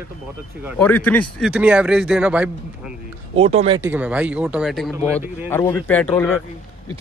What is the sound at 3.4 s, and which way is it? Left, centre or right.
Speech, centre.